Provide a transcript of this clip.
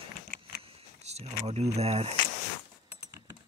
Still, I'll do that.